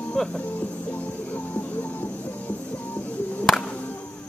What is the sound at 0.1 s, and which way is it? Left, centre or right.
Music, centre.